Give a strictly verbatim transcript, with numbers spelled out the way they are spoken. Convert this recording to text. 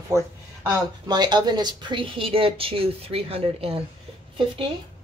Forth. Um, my oven is preheated to three hundred and fifty.